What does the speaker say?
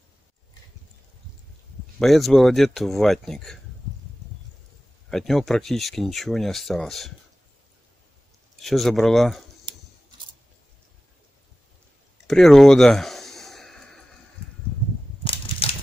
Боец был одет в ватник. От него практически ничего не осталось. Все забрала природа.